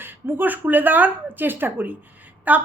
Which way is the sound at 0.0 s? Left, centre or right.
Right.